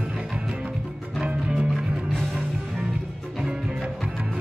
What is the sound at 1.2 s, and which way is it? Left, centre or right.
Music, right.